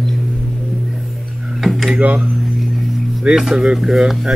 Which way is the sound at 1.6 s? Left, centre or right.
Centre.